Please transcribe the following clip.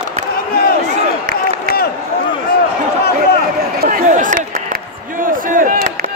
يوسف.